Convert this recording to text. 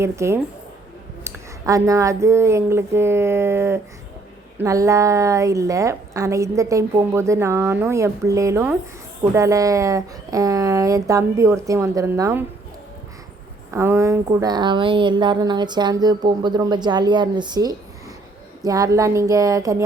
இருக்கேன். ஆனால் அது எங்களுக்கு நல்லா இல்லை. ஆனால் இந்த டைம் போகும்போது நானும் என் பிள்ளைகளும் கூடால என் தம்பி ஒருத்தன் வந்திருந்தான். அவன் கூட அவன் எல்லோரும் நாங்கள் சேர்ந்து போகும்போது ரொம்ப ஜாலியாக இருந்துச்சு. யாரெல்லாம் நீங்கள்.